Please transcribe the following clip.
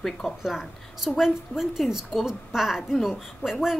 Breakup plan. So when things go bad, you know, when